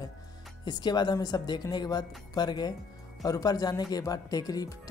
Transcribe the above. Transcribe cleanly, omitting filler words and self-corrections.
इसके बाद हम ये सब देखने के बाद ऊपर गए और ऊपर जाने के बाद टेकरी।